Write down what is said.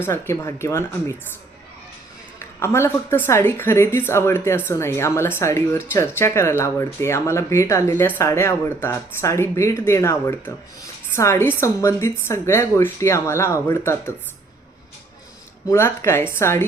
सारखे भाग्यवान आम्हीच. आम्हाला फक्त साडी खरेदीच आवडते असं नाही, आम्हाला साडीवर चर्चा करायला आवडते, आम्हाला भेट आलेल्या साड्या आवडतात, साडी भेट देणं आवडतं, साडी संबंधित सगळ्या गोष्टी आम्हाला आवडतातच. मुळात काय, साडी.